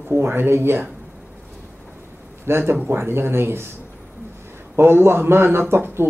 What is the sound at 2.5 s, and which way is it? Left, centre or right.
A man's voice, right.